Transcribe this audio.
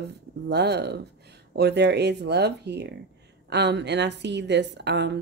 Love, or there is love here. And I see this.